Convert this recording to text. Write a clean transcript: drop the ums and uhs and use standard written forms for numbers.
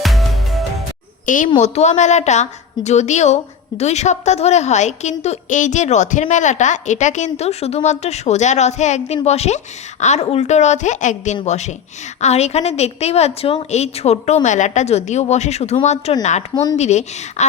এই মতুয়া মেলাটা যদিও 2 সপ্তাহ ধরে হয়, কিন্তু এই যে রথের মেলাটা, এটা কিন্তু শুধুমাত্র সোজা রথে একদিন বসে আর উল্টো রথে একদিন বসে। আর এখানে দেখতেই পাচ্ছ, এই ছোট্ট মেলাটা যদিও বসে শুধুমাত্র নাট মন্দিরে। আর।